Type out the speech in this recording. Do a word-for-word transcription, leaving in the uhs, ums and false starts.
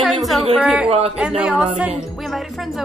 Friends over, and, and they all said, we invited friends over.